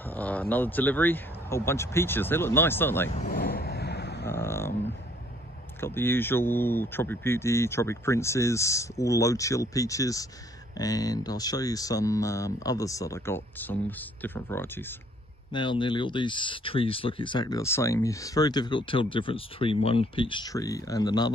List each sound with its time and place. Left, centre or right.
0.0 s speech: centre
3.2 s vehicle: left
4.3 s a sound: centre
5.8 s speech: centre